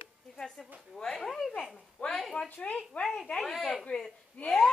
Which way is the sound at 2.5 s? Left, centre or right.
Left.